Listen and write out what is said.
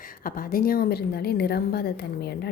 அப்போ அது ஞாபகம் இருந்தாலே நிரம்பாத தன்மையண்டா.